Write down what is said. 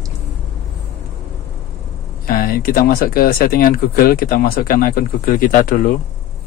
Nah, kita masuk ke settingan Google, kita masukkan akun Google kita dulu.